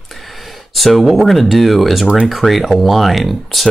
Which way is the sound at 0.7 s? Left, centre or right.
Centre.